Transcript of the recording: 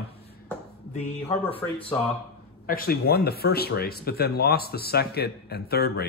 The Harbor Freight saw actually won the first race, but then lost the second and third race.